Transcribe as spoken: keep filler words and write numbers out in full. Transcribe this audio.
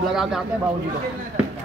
लगा के आते हैं बाबूजी को।